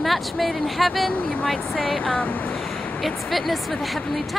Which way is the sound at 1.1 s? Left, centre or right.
Left.